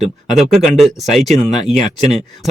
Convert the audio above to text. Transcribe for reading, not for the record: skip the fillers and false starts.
അതൊക്കെ കണ്ട് സഹിച്ചു നിന്ന ഈ അച്ഛന്.